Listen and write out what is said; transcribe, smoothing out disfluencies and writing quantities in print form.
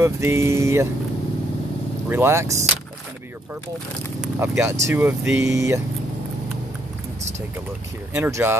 Of the Relax, that's going to be your purple. I've got two of the, let's take a look here, Energize.